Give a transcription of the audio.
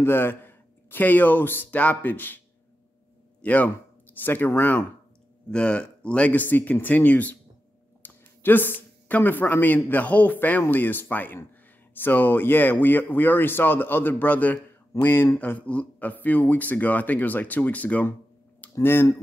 The KO stoppage. Yo, second round. The legacy continues. Just coming from, I mean, the whole family is fighting. So, yeah, we already saw the other brother win a few weeks ago. I think it was like 2 weeks ago. And then